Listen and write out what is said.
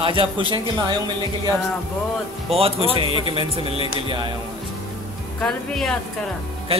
आज आप खुश हैं कि मैं आया हूँ मिलने के लिए? हाँ, बहुत बहुत खुश हैं ये कि मैं इनसे मिलने के लिए आया हूँ आज। कल भी याद करा। कल।